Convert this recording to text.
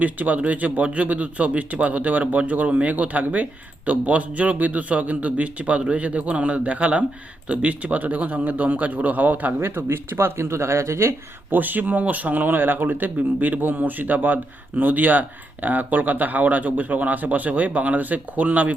বৃষ্টিপাত রয়েছে, বজ্রবিদ্যুৎ সহ বৃষ্টিপাত হতে পারে, বজ্রগর্ভ মেঘও থাকবে। তো বজ্র বিদ্যুৎ সহ কিন্তু বৃষ্টিপাত রয়েছে, দেখুন আমরা দেখালাম। তো বৃষ্টিপাতটা দেখুন, সঙ্গে দমকা ঝোড়ো হাওয়াও থাকবে। তো বৃষ্টিপাত কিন্তু দেখা যাচ্ছে যে পশ্চিমবঙ্গ সংলগ্ন এলাকাগুলিতে বীরভূম, মুর্শিদাবাদ, নদিয়া, কলকাতা, হাওড়া, 24 পরগনা আশেপাশে হয়ে বাংলাদেশের খুলনা।